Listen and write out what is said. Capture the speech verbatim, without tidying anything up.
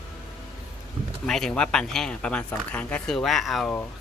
หมายถึงว่าปั่นแห้งประมาณสองครั้งก็คือว่าเอา